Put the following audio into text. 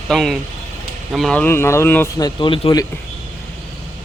మొత్తం ఏమన్నా నడువులు వస్తున్నాయి తోలి తోలి.